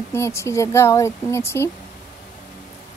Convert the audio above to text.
इतनी अच्छी जगह और इतनी अच्छी।